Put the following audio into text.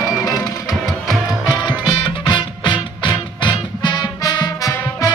(no speech)